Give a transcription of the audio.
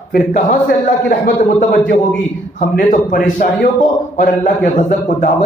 फिर कहां से अल्लाह की रहमत मुतवज्जह होगी? हमने तो परेशानियों को और अल्लाह के गज़ब को दावत।